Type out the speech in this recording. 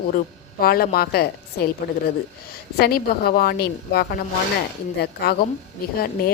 ஒரு பாலமாக செயல்படுகிறது. சனி பகவானின் வாகனமான இந்த காகம் மிக.